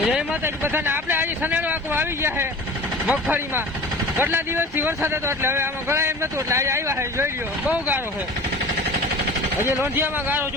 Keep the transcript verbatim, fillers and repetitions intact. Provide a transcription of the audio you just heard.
જય માતાજી બધાને. આપણે આજે સનેડો આંકવા આવી ગયા છે મગફળીમાં. કેટલા દિવસથી વરસાદ હતો એટલે હવે આમાં ગળાય એમ નતું, એટલે આજે આવ્યા છે. જોઈ લ્યો, બહુ ગારો છે. હજી લોંધિયામાં ગારો.